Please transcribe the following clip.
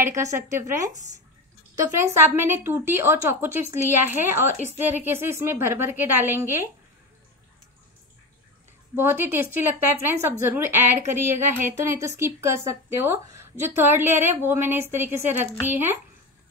Add कर सकते हो फ्रेंड्स। तो फ्रेंड्स अब मैंने टूटी और चोको चिप्स लिया है और इस तरीके से इसमें भर भर के डालेंगे। बहुत ही टेस्टी लगता है फ्रेंड्स, आप ज़रूर ऐड करिएगा, है तो नहीं तो स्किप कर सकते हो। जो थर्ड लेयर है वो मैंने इस तरीके से रख दी है।